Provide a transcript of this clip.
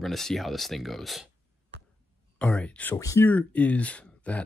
We're going to see how this thing goes. All right, so here is that